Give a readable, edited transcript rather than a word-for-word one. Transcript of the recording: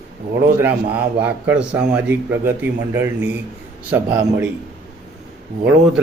વડોદરામાં વાકળ સામાજિક પ્રગતિ મંડળની સભા મળી. વડોદરા.